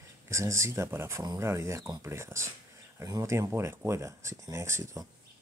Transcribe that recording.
Que se necesita para formular ideas complejas. Al mismo tiempo, la escuela, si tiene éxito,